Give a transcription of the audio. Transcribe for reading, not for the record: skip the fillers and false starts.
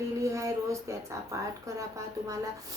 आहे, रोज त्याचा पाठ करा. पहा तुम्हाला.